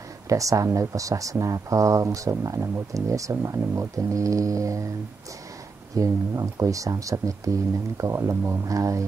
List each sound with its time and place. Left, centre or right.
0.3 s speech: right
2.9 s speech: right
5.9 s speech: right